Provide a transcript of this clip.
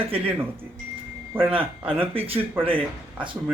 केली नव्हती, पण अनपेक्षितपणे असं.